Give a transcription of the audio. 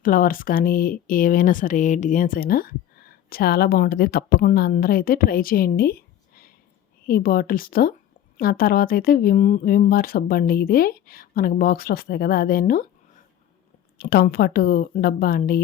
Flowers కానీ ఏవైనా సరే, ఏ డిజైన్స్ అయినా చాలా బాగుంటుంది. తప్పకుండా అందరూ అయితే ట్రై చేయండి ఈ బాటిల్స్తో. ఆ తర్వాత అయితే విమ్ బార్ సబ్బు అండి. ఇది మనకు బాక్స్లో వస్తాయి కదా, అదేను కంఫర్ట్ డబ్బా అండి.